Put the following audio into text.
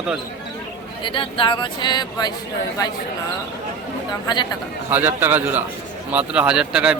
এটার দাম আছে 2200 না, দাম 1000 টাকা। 1000 টাকা জোড়া, মাত্র 1000 টাকায়।